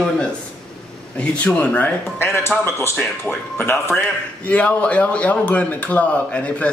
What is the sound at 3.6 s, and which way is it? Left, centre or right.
Speech, left.